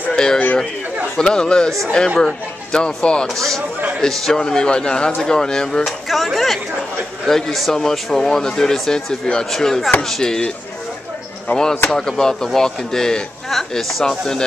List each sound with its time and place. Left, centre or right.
0.1 s a sound: centre
1.1 s speech: centre
1.7 s speech: centre
2.1 s speech: centre
11.9 s speech: centre